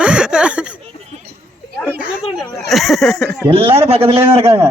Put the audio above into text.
எல்லாரும் பக்கத்துலயே தான் இருக்காங்க.